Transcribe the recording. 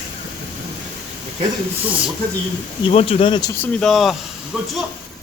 계속 이렇게 추우면 못하지. 이번 주 내내 춥습니다. 이번 주?